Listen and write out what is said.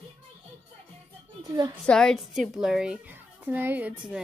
Sorry, it's too blurry. Tonight it's.